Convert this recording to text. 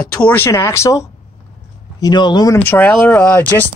Torsion axle, you know, aluminum trailer, just